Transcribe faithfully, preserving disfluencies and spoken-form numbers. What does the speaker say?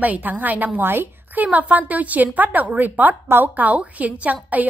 bảy tháng hai năm ngoái, khi mà fan Tiêu Chiến phát động report báo cáo khiến trang A.